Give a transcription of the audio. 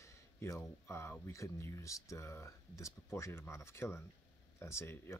We couldn't use the disproportionate amount of killing and say,